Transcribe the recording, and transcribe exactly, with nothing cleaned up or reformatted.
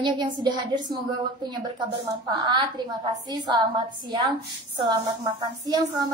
Banyak yang sudah hadir, semoga waktunya berkah bermanfaat. Terima kasih, selamat siang, selamat makan siang, selamat.